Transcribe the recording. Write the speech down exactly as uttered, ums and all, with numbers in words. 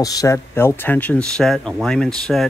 Set, belt tension set, alignment set.